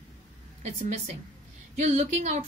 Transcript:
It's missing. You're looking out.